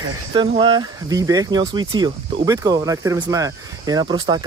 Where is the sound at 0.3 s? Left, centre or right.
Centre.